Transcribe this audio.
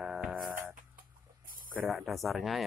gerak dasarnya ya.